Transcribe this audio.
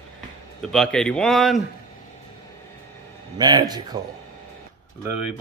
The Buck 81, magical. Louis.